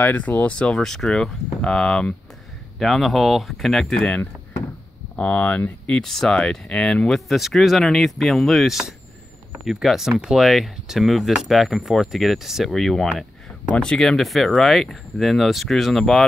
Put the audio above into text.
It's a little silver screw down the hole, connected in on each side. And with the screws underneath being loose, you've got some play to move this back and forth to get it to sit where you want it. Once you get them to fit right, then those screws on the bottom.